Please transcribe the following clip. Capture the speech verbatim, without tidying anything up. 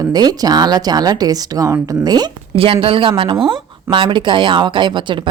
చాలా చాలా టేస్ట్గా ఉంటుంది. జనరల్గా మనము మామిడికాయ ఆవకాయ పచ్చడి.